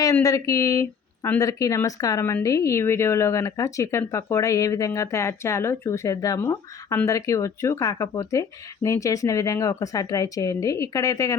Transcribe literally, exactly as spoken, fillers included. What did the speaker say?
అందరికీ అందరికీ నమస్కారం అండి. ఈ వీడియోలో కనుక చికెన్ పకోడా ఏ విధంగా తయారు చేయాలో చూసేద్దాము. అందరికీ వచ్చు, కాకపోతే నేను చేసిన విధంగా ఒకసారి ట్రై చేయండి. ఇక్కడైతే.